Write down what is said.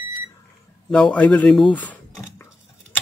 Now I will remove.